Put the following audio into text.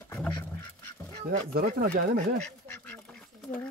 Zerre tena cehennem he?